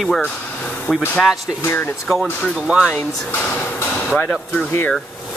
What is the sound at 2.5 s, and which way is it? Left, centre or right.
Speech, centre.